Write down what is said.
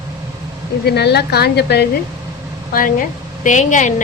இது நல்லா காஞ்ச பிறகு பாருங்கள், தேங்காய் எண்ணெய்.